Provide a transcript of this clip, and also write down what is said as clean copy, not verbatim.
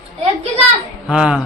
एक गिलास। हाँ।